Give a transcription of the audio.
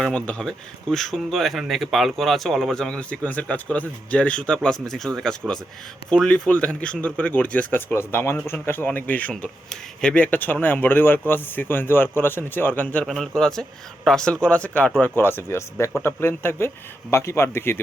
মধ্যে হবে। খুবই সুন্দর, এখানে নেকে পার্ল করা আছে, অল ওভার জামা কিন্তু সিকোয়েন্সের কাজ করা আছে, জারি সুতা প্লাস মেসিং সুতার কাজ করা আছে। ফুললি ফুল দেখেন কি সুন্দর করে গর্জিয়াস কাজ করা আছে। দামানের পোর্শন কাজ অনেক বেশি সুন্দর, হেভি একটা ছড়ানো এমব্রয়ডারি ওয়ার্ক করা আছে, সিকোয়েন্স দিয়ে ওয়ার্ক করা আছে, নিচে অর্গানজার প্যানেল করা আছে, টার্সেল করা আছে, কাট ওয়ার্ক করা আছে ভিউয়ার্স। ব্যাকপার্টটা প্লেন থাকবে, বাকি পার্ট দেখিয়ে দিব।